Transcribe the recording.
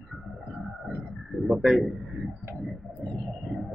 मकै।